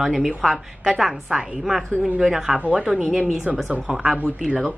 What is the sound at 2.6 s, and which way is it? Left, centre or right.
Speech, right.